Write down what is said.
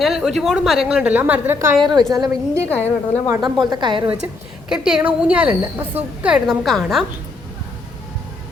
ഒരുപാട് മരങ്ങളുണ്ടല്ലോ, ആ മരത്തിലെ കയറ് വെച്ച്, നല്ല വലിയ കയറ് കേട്ടോ, നല്ല വടം പോലത്തെ കയറ് വെച്ച് കെട്ടിയേക്കണ ഊഞ്ഞാലുണ്ട്. അപ്പോൾ സുഖമായിട്ട് നമുക്ക് ആടാം.